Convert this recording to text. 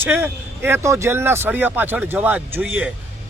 છે એ તો જેલના સળિયા પાછળ જવા જ જોઈએ.